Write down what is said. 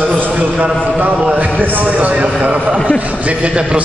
Rozbil karfu tamhle. Řekněte prosím.